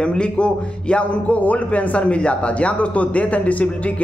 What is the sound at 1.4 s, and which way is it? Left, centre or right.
A man's voice, left.